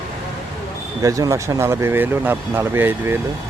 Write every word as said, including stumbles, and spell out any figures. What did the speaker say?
గజం లక్ష నలభై వేలు, నలభై ఐదు వేలు.